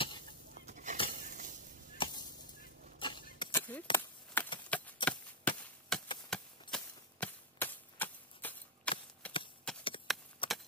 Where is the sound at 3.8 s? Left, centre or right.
Centre.